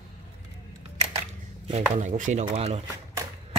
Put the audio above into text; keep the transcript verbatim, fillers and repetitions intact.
Đây con này cũng Shindaiwa luôn.